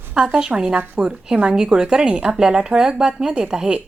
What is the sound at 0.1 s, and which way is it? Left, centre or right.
Speech, centre.